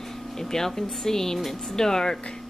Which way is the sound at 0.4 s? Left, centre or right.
Centre.